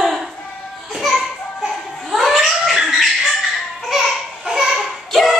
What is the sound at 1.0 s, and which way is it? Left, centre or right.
Children playing, centre.